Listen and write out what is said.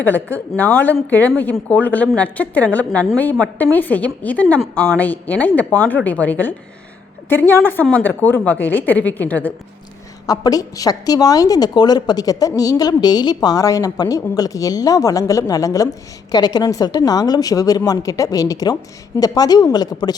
நாளும் கிழமையும் கோள்களும் நட்சத்திரங்களும் நன்மையை மட்டுமே செய்யும், இது நம் ஆணை என இந்த பாடலுடைய வரிகள் திருஞான சம்பந்தர் கூறும் வகையிலே தெரிவிக்கின்றது. அப்படி சக்தி வாய்ந்த இந்த கோளறு பதிகத்தை நீங்களும் டெய்லி பாராயணம் பண்ணி உங்களுக்கு எல்லா வளங்களும் நலங்களும் கிடைக்கணும்னு சொல்லிட்டு நாங்களும் சிவபெருமான் கிட்ட வேண்டிக்கிறோம். இந்த பதிவு உங்களுக்கு பிடிச்சி.